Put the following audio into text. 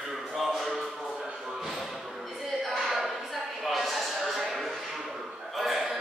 Is it, he's not getting a haircut though, right? Okay.